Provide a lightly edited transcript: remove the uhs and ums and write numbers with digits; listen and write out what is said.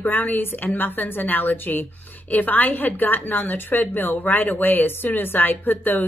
Brownies and muffins analogy. If I had gotten on the treadmill right away as soon as I put those